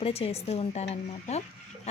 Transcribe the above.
చేస్తూ ఉంటానన్నమాట.